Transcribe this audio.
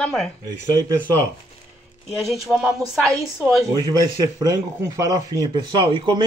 Amor? É isso aí, pessoal. E a gente vai almoçar isso hoje. Hoje vai ser frango com farofinha, pessoal. E